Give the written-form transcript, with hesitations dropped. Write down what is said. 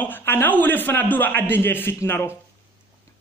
A n'a wele fana dora a denkɛ fitina rɔ.